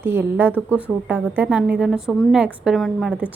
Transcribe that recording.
ಎಲ್ಲದಕ್ಕೂ ಸೂಟ್ ಆಗುತ್ತೆ. ನಾನು ಇದನ್ನು ಸುಮ್ಮನೆ ಎಕ್ಸ್ಪೆರಿಮೆಂಟ್ ಮಾಡಿದೆ.